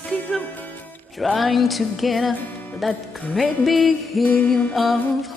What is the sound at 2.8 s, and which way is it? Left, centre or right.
Speech, centre.